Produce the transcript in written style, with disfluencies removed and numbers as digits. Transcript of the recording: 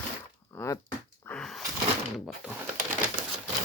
At ano ba to?